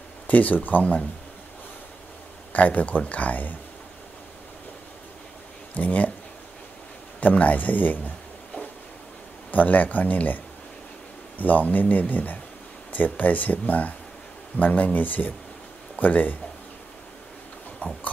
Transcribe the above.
ที่สุดของมัน กลายเป็นคนขาย อย่างเงี้ย จำหน่ายซะเองนะ ตอนแรกก็นี่แหละ ลองนิดๆนี่แหละเสพไปเสพมา มันไม่มีเสพ ก็เลย เอา